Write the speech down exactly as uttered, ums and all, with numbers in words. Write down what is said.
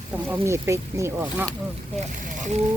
ต้องเอามีดไปนี่ออกเนาะ เออแค่ โอ้